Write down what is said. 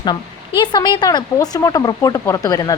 ഈ സമയത്താണ് postmortem report പുറത്തുവരുന്നത്.